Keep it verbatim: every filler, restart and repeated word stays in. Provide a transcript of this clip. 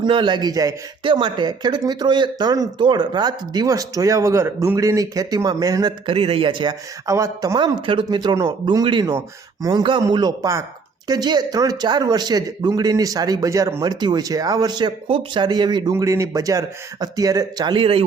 ન લાગી જાય તે માટે ખેડૂત મિત્રોએ ત્રણ તોડ રાત દિવસ જોયા વગર ડુંગળીની ખેતીમાં મહેનત કરી રહ્યા છે. આવા તમામ ખેડૂત મિત્રોનો ડુંગળીનો મોંઘા મૂલો પાક કે જે ત્રણ ચાર વર્ષે જ ડુંગળીની સારી બજાર મળતી હોય છે, આ વર્ષે ખૂબ સારી એવી ડુંગળીની બજાર અત્યારે ચાલી રહી.